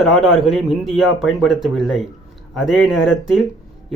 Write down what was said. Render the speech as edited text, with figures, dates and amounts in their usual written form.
ராடார்களையும் India பயன்படுத்தவில்லை. அதே நேரத்தில்.